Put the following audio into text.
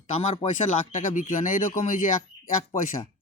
তামার পয়সা লাখ টাকা বিক্রি হয় না। এরকম এই যে এক পয়সা।